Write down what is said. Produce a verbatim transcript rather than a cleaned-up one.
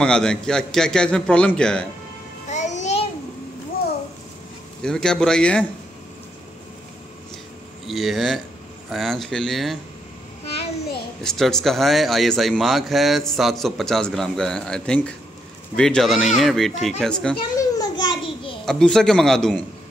मंगा दें? क्या क्या क्या इसमें प्रॉब्लम क्या है? अरे वो इसमें क्या बुराई है? ये है अयांश के लिए, स्टड्स का है, I S I mark है, सात सौ पचास ग्राम का है। I think wait ज़्यादा नहीं है, वेट ठीक है इसका। मंगा दीजिए। अब दूसरा क्यों मंगा दूँ?